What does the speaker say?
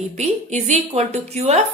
Is equal to QF.